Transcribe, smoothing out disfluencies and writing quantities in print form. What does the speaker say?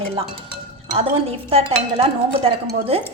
பண்ணிடலாம். அதுவும் இந்த இஃப்தார் டைம்லலாம் நோன்பு திறக்கும்போது.